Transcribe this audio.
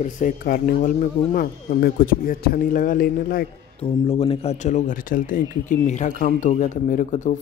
फिर से कार्निवल में घूमा, हमें कुछ भी अच्छा नहीं लगा लेने लायक, तो हम लोगों ने कहा चलो घर चलते हैं, क्योंकि मेरा काम तो हो गया था, मेरे को तो।